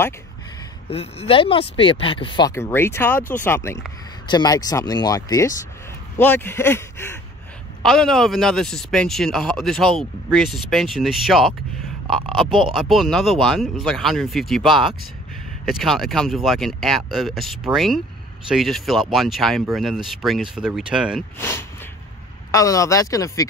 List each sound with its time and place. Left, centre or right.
0.8 s speech: left; by 11.5 s centre
12.4 s speech: centre
12.7 s speech: centre
14.7 s speech: centre
15.7 s speech: centre
21.4 s speech: centre